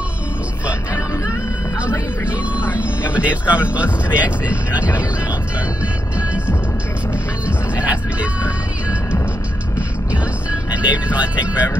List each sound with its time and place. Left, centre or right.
3.1 s speech: centre
6.1 s music: centre
7.4 s vehicle: centre
9.8 s music: centre